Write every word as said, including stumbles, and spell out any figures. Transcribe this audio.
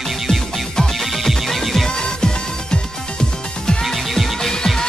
(no speech)